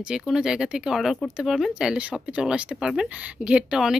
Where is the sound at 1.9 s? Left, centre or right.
Right.